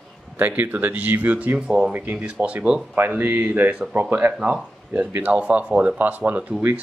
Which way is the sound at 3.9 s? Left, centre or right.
Right.